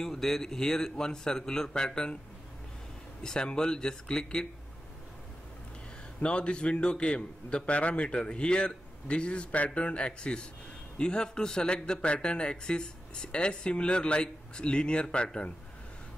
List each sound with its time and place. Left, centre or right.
0.0 s a man's voice: centre
3.2 s a man's voice: centre
6.2 s a man's voice: left